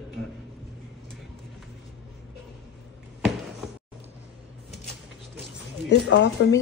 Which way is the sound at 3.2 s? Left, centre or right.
Centre.